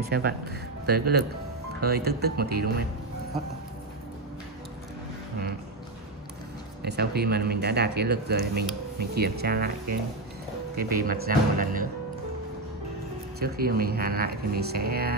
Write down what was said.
Sẽ vặn tới cái lực hơi tức tức một tí đúng không em? Ừ. Để sau khi mà mình đã đạt cái lực rồi, mình kiểm tra lại cái bề mặt răng một lần nữa. Trước khi mà mình hàn lại thì mình sẽ.